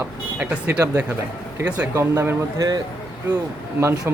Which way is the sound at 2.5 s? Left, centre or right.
Right.